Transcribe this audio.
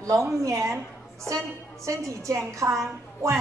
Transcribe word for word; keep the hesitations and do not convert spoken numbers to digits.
龙年身身体健康，万。